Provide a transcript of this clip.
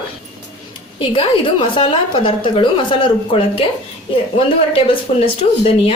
ಈಗ ಇದು ಮಸಾಲ ಪದಾರ್ಥಗಳು. ಮಸಾಲ ರುಬ್ಕೊಳ್ಳೋಕ್ಕೆ 1.5 ಟೇಬಲ್ ಸ್ಪೂನ್ನಷ್ಟು ಧನಿಯಾ.